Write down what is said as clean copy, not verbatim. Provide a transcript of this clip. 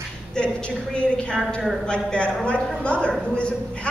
That to create a character like Bette, or like her mother, who is a